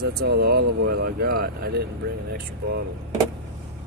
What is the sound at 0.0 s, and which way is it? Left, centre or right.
Speech, right.